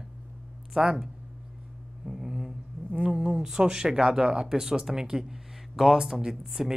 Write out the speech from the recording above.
Sabe? Não sou chegado a pessoas também que gostam de ser meio.